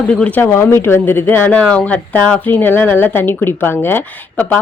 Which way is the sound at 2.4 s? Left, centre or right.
Left.